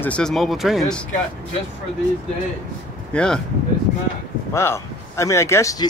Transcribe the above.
It says mobile trains. Just for these days. Yeah. This month. Wow. I mean, I guess